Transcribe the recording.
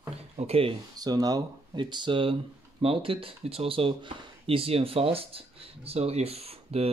Okay, so now it's mounted. It's also easy and fast. So if the